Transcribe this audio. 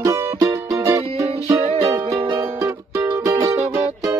Pude enxergar o que estava tão.